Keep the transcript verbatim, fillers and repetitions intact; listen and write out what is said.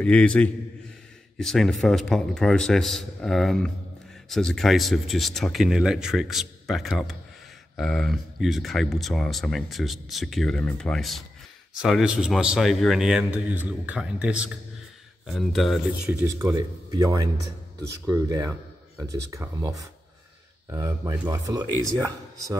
Easy. You've seen the first part of the process. Um, so it's a case of just tucking the electrics back up, um, use a cable tie or something to secure them in place. So this was my saviour in the end. I used a little cutting disc and uh, literally just got it behind the screw there and just cut them off. Uh, made life a lot easier. So.